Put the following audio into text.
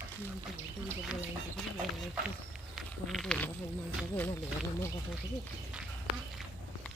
मान्छे भेट्छ बोलाइन्छ कि बोलाइन्छ, उहाँको हेर्न मान्छेको उनीहरूले हेर्ने मौका पाउँछ कि।